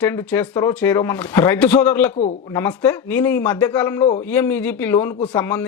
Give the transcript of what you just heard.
చేస్తారో చేయరో మన రైతు సోదరులకు నమస్తే. నేను ఈ మధ్యకాలంలో PMEGP లోన్కు సంబంధించి.